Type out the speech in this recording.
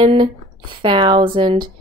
10,000.